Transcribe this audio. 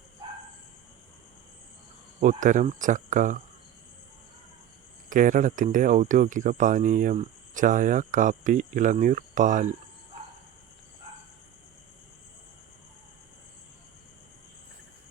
ഉത്തരം ചക്ക. കേരളത്തിന്റെ ഔദ്യോഗിക പാനീയം? ചായ, കാപ്പി, ഇളനീർ, പാൽ.